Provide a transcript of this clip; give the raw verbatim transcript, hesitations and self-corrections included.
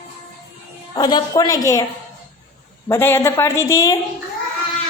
અદબ કોને કે? બધાય અદબ પાડી દીધી.